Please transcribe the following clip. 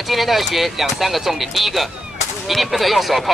今天大家学两三个重点，第一个，一定不可以用手碰。